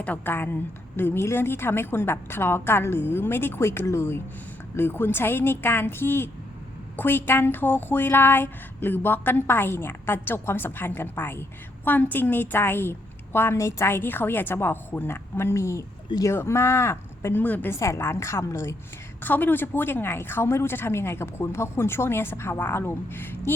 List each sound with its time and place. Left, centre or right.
0.0 s speech: left
17.4 s a woman's voice: left
17.7 s speech: left
19.2 s speech: left